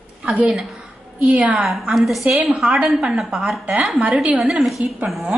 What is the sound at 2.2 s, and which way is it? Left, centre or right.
A woman's voice, centre.